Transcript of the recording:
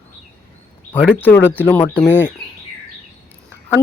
படித்தவரிடத்திலும் மட்டுமே.